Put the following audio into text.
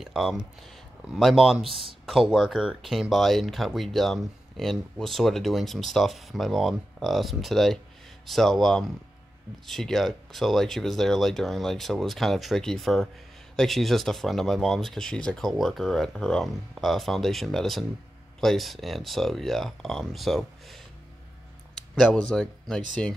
My mom's coworker came by and kind of, we and was sort of doing some stuff for my mom some today. So she got so like she was there like during like, so it was kind of tricky for like, she's just a friend of my mom's because she's a coworker at her foundation medicine place, and so yeah, so that was like seeing.